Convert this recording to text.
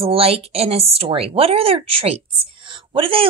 Like in a story? What are their traits? What do they